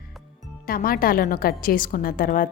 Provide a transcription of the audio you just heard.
టమాటాలను కట్ చేసుకున్న తర్వాత.